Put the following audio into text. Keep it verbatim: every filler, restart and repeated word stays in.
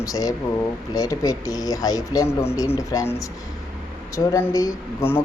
సేపు ప్లేట్ పెట్టి హై ఫ్లేమ్లో ఉండింది ఫ్రెండ్స్. చూడండి, గుమ్మ.